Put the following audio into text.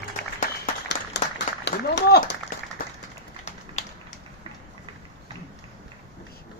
Динамо!